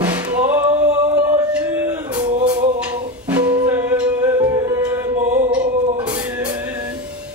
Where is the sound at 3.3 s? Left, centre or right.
Centre.